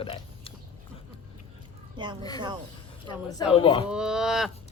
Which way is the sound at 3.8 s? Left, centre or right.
Centre.